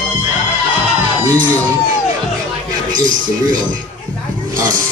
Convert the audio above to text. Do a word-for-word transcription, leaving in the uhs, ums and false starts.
Real is the real art.